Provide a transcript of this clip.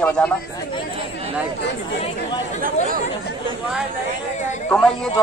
बजाना। तो मैं ये जो।